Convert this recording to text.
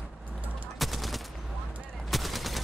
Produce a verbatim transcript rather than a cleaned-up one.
Double time. One minute.